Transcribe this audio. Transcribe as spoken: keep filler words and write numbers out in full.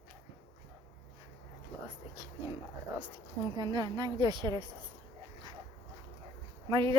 Lastik. Lastik. Pamuk önden önden gidiyor şerefsiz. Marina.